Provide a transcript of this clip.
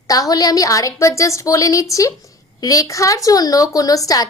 তাহলে আমি আরেকবার জাস্ট বলে নিচ্ছি, রেখার জন্য কোনো।